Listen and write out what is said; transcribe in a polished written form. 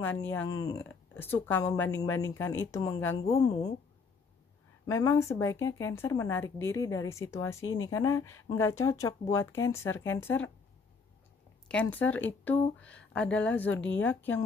Yang suka membanding-bandingkan itu mengganggumu, memang sebaiknya Cancer menarik diri dari situasi ini karena nggak cocok buat Cancer. Cancer itu adalah zodiak yang